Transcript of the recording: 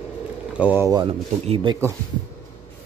Kawawa naman tong e-bike ko.